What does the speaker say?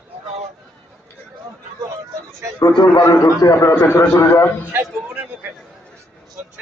প্রচুর মানুষ ঢুকছে, আপনারা পেছনে চলে যান।